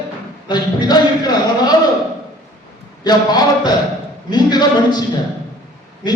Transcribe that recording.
நான் இப்படிதான் இருக்கிறேன், ஆனாலும் என் பாவத்தை நீங்க தான் மன்னிச்சீங்க.